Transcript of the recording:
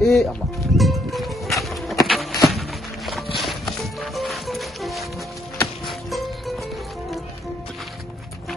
Ee Ala.